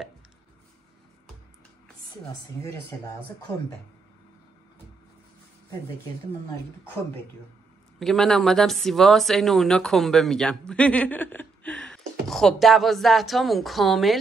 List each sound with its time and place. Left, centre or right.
8.0 s speech: centre